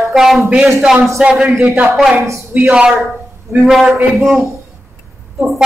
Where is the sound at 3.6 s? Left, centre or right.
Centre.